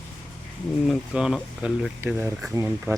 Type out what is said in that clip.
இன்னும் காணோம். கல்வெட்டு இதாக இருக்குமான்னு.